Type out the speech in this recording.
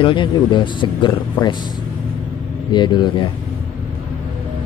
Hasilnya itu udah seger, fresh ya dulur ya.